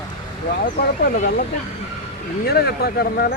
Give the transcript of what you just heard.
അത് കുഴപ്പമില്ല. വെള്ളത്തിൽ ഇങ്ങനെ കെട്ടാ കിടന്നാലേ.